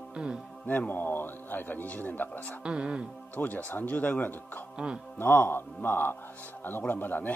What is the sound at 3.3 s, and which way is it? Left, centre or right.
A man's voice, left.